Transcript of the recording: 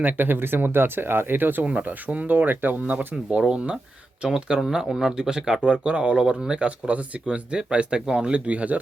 একটা ফেব্রিক্সের মধ্যে আছে। আর এটা হচ্ছে ওন্নাটা, সুন্দর একটা ওন্না পাচ্ছেন, বড় ওন্না, চমৎকার ওন্না। ওন্নার দুই পাশে কাটওয়ার্ক করা, অল ওভার ওন্নায় কাজ করা আছে সিকোয়েন্স দিয়ে। প্রাইস থাকবে অনলি 2000।